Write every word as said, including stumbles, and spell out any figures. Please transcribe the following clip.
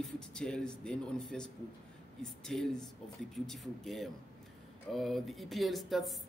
Footy Tales. Then on Facebook is Tales of the Beautiful Game. Uh, the E P L starts.